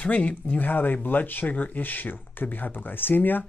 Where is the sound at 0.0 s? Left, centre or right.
Left.